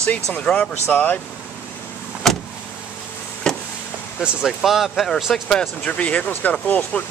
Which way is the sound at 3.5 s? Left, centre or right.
Centre.